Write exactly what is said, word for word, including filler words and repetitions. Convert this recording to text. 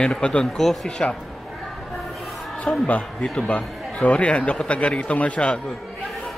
Meron pa doon, coffee shop. Saan ba? Dito ba? Sorry, hindi ako taga rito masyado.